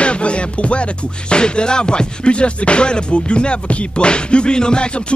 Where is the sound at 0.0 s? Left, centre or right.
Left.